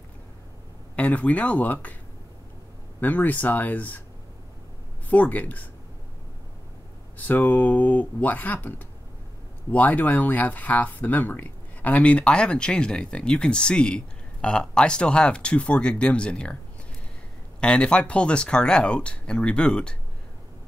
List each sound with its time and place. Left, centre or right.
0.9 s speech: centre
3.0 s speech: left
5.1 s speech: centre
7.2 s speech: left
17.6 s speech: centre